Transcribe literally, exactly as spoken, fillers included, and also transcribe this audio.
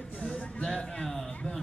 Der er.